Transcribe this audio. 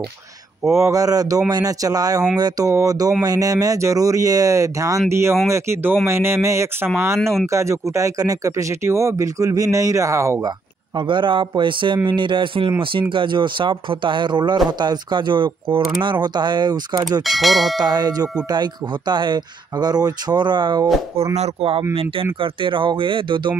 वो अगर 2 महीना चलाए होंगे तो वो 2 महीने में ज़रूर ये ध्यान दिए होंगे कि 2 महीने में एक समान उनका जो कुटाई करने की कैपेसिटी वो बिल्कुल भी नहीं रहा होगा। अगर आप ऐसे mini rice mill machine का जो शाफ्ट होता है, रोलर होता है, उसका जो कॉर्नर होता है, उसका जो छोर होता है, जो कुटाई होता है, अगर वो छोर वो कॉर्नर को आप मेंटेन करते रहोगे 2-2।